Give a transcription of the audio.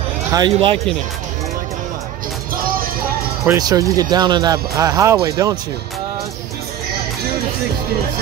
How you liking it? I like it a lot. Pretty sure you get down on that highway, don't you? 0 to 60.